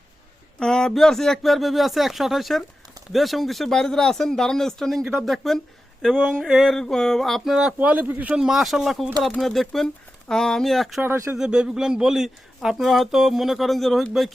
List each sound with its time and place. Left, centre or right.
0.6 s speech: centre
7.8 s speech: centre
8.4 s speech: centre
11.3 s speech: centre